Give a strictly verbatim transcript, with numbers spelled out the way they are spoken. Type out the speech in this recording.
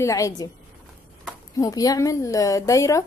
العادي، وبيعمل دايرة.